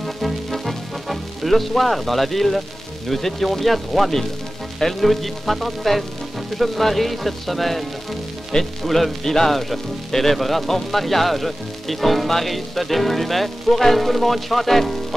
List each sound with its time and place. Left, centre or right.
0.0 s music: centre
3.1 s speech: centre